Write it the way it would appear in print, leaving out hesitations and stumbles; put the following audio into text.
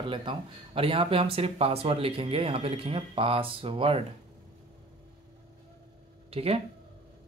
लेता हूँ और यहाँ पे हम सिर्फ पासवर्ड लिखेंगे, यहाँ पे लिखेंगे पासवर्ड, ठीक है।